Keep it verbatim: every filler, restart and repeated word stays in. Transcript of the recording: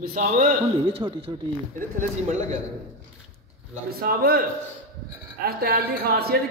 صاحب۔ ہوندی وی چھوٹی چھوٹی۔ ایہدے تھلے سیمنٹ لگیا۔ صاحب، اس ٹائل دی خاصیت۔